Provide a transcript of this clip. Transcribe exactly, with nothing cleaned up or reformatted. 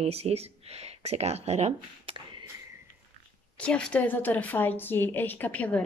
Ξεκάθαρα. Και αυτό εδώ το ραφάκι έχει κάποια.